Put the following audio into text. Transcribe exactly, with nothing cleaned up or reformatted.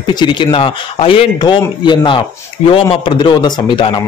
ഘടിപ്പിച്ചിരിക്കുന്ന iron dome എന്ന വ്യോമ പ്രതിരോധ സംവിധാനം.